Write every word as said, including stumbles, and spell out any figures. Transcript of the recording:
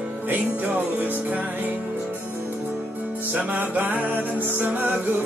ain't always kind. Some are bad and some are good.